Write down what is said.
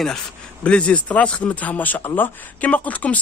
الف ب les strass، خدمتها ما شاء الله. كما قلت لكم.